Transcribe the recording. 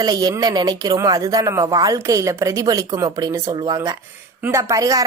என்ன நினைக்கிறோமோ அதுதான் நம்ம வாழ்க்கையில பிரதிபலிக்கும் அப்படின்னு சொல்லுவாங்க. இந்த பரிகார.